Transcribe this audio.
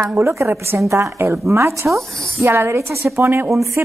Ángulo que representa el macho y a la derecha se pone un círculo.